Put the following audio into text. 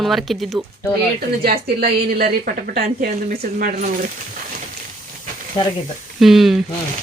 Work ಇದ್ದಿದ್ದು. ರೇಟ್ನು ಜಾಸ್ತಿ ಇಲ್ಲ, ಏನಿಲ್ಲ ರೀ. ಪಟ ಪಟ ಅಂತ ಒಂದು ಮೆಸೇಜ್ ಮಾಡ್ರಿ ನಮ್ಗ್ರಿ. ಸೆರಗಿದ್ದು.